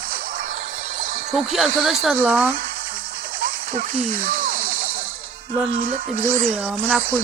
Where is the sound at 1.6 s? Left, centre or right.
Centre.